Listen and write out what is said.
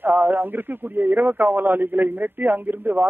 அங்கிருக்கக்கூடிய இரவு காவலாளிகளை மிரட்டி அங்கிருந்து